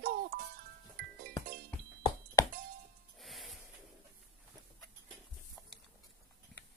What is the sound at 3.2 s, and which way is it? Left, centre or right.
Music, centre.